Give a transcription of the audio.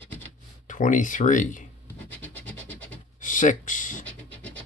23, 6.